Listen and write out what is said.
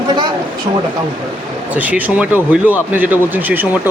থেকে সময়টা কাউন্ট করে। আচ্ছা, সেই সময়টা হইলেও আপনি যেটা বলছেন সেই সময়টা।